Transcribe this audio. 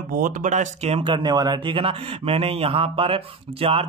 बहुत बड़ा स्कैम करने वाला है, ठीक है ना। मैंने यहाँ पर 4